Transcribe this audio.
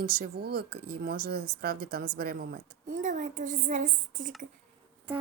Інший вулик і, може, справді там зберемо мед. Ну, давайте вже зараз тільки.